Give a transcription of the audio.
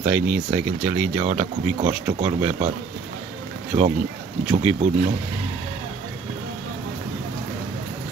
তাই নিয়ে সাইকেল চালিয়ে যাওয়াটা খুবই কষ্টকর ব্যাপার এবং ঝুঁকিপূর্ণ।